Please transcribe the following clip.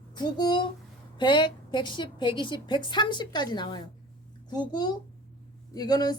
99, 100, 110, 120, 130까지 나와요. 99, 이거는.